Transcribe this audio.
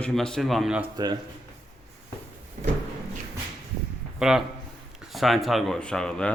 Döşəməsi laminatdır. Bura sanitar qovşağıdır.